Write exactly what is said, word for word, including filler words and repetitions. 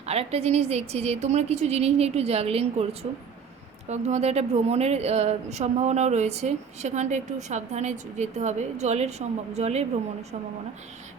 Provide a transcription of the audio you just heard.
আর একটা জিনিস দেখছি যে তোমরা কিছু জিনিস নিয়ে একটু জাগলিং করছো এবং তোমাদের একটা ভ্রমণের সম্ভাবনাও রয়েছে, সেখানটা একটু সাবধানে যেতে হবে। জলের সম্ভব জলের ভ্রমণের সম্ভাবনা।